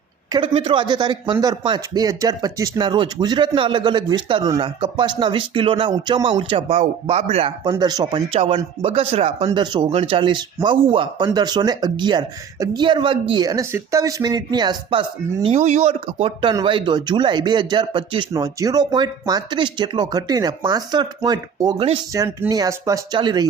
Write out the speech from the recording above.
ખેડૂત મિત્રો, આજે તારીખ 15/5/2025ના રોજ ગુજરાતના અલગ અલગ વિસ્તારોના કપાસના 20 કિલોના ઊંચામાં ઊંચા ભાવ: બાબરા 1555, બગસરા 1539, મહુવા 1511. 11 વાગ્યે અને 27 મિનિટની આસપાસ New York cotton વાયદો જુલાઈ 2025નો 0.35 જેટલો ઘટીને 65.19 સેન્ટની આસપાસ ચાલી રહ્યો.